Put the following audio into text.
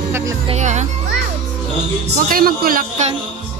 Laglag kayo, ha? Huwag kayo magtulak ka.